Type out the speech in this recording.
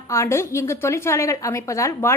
ஆண்டு இங்கு தொழிற்சாலைகள் அமைப்பதால்.